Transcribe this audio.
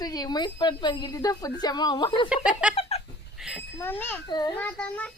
तुझी म्हैस पळत पळत गेली धपतीच्या मामा. मम्मी, माझा.